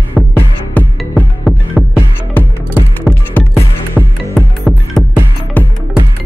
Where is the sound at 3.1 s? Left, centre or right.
Centre.